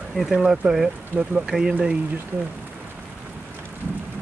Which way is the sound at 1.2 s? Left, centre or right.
Right.